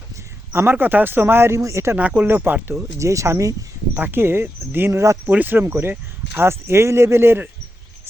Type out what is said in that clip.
আমার কথা, সুমাইয়া রিমু এটা না করলেও পারতো, যে স্বামী তাকে দিনরাত পরিশ্রম করে আজ এই লেভেলের।